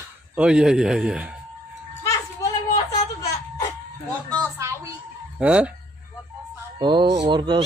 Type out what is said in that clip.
Oh iya. Mas, boleh bawa satu nggak? Wortel sawi. Hah? Wortel sawi. Oh, wortel.